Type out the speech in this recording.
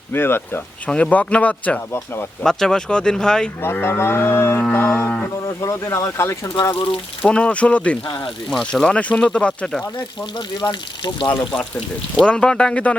মেয়ে বাচ্চা। সঙ্গে বকনা বাচ্চা। হ্যাঁ, বকনা বাচ্চা। বাচ্চা বয়স কতদিন ভাই? বাচ্চা বয়স তাও 15-16 দিন, আমার কালেকশন করা গরু। 15-16 দিন। হ্যাঁ, জি। মাশাআল্লাহ, অনেক সুন্দর তো বাচ্চাটা। অনেক সুন্দর, ডিমান্ড খুব ভালো পার্সেন্টেজ। ওলান পালান টাঙ্গি তো।